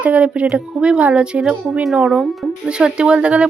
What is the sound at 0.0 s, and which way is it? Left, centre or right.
Speech, right.